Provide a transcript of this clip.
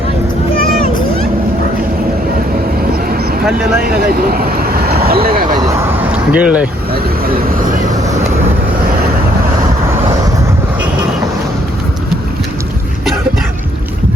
खाल्लेलं आहे का काहीतरी? खाल्ले काय पाहिजे? गिळलंय. काहीतरी खाल्ले.